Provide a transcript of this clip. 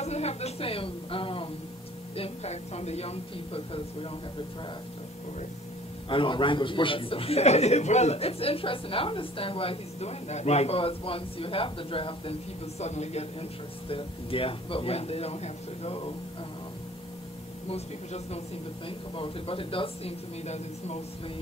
Doesn't have the same impact on the young people because we don't have a draft, of course. I know, Rango's pushing. So well, it's interesting. I understand why he's doing that. Right. Because once you have the draft, then people suddenly get interested. Yeah. But when they don't have to go, most people just don't seem to think about it. But it does seem to me that it's mostly